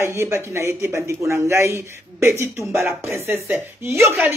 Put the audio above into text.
Ayebaki na ye te. Bandeko na ngai, Beti Tumba la princesse, yoka.